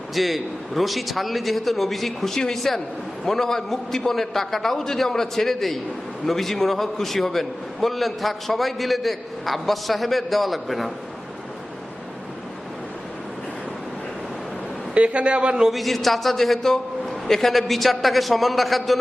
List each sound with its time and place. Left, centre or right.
0.1 s a man's voice: centre
14.9 s speech: right
15.7 s a man's voice: centre